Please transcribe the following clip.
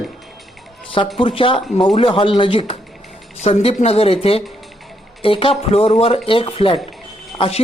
सातपूरच्या मौले hall नजीक संदीपनगर येथे एका फ्लोअरवर एक फ्लॅट अशी.